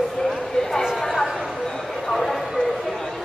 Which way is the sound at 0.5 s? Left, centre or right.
Centre.